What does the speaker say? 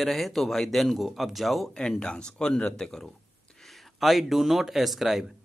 रहे तो भाई then go, अब जाओ, एंड डांस, और नृत्य करो। I do not ascribe.